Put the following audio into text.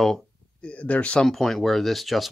There's some point where this just